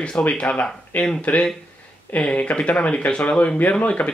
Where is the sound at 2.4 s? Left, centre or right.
Left.